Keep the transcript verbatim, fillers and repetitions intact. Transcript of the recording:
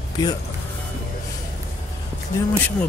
Hindi naman siya.